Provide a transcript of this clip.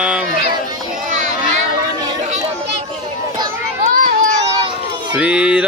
Shri.